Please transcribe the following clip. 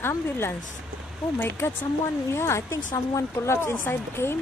Ambulance. Oh my God, someone, yeah, I think someone collapsed inside came.